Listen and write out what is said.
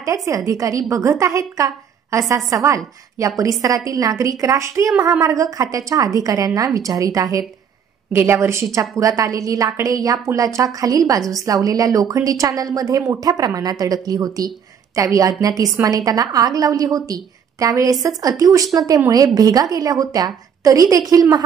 खात्याचे अधिकारी बघत आहेत का, असा सवाल या परिसरातील नागरिक राष्ट्रीय महामार्ग खात्याच्या अधिकाऱ्यांना विचारित आहेत. गेल्या वर्षीच्या पुरात आलेली लाकडे या पुलाच्या खालील बाजूस लावलेल्या लोखंडी चॅनलमध्ये मोठ्या प्रमाणात अडकली होती. त्यावेळी अज्ञात इसमाने त्याला आग लावली होती. त्यावेळेसच अतिउष्णतेमुळे भेगा गेल्या होत्या, तरी देखील.